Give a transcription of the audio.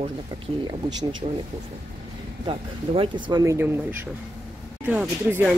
Можно, как и обычный черный кофе. Так, давайте с вами идем дальше. Так, друзья,